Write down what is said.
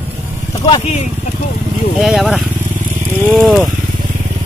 Teguh lagi, teguh. Iya, ya, parah.